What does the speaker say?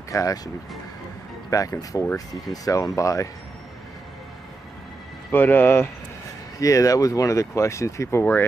Cash and back and forth. You can sell and buy. But yeah, that was one of the questions people were